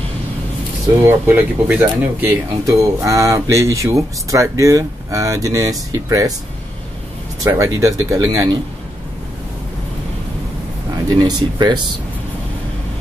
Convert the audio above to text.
So apa lagi perbezaannya? Okey, untuk player issue, stripe dia jenis heat press. Stripe Adidas dekat lengan ni jenis heat press.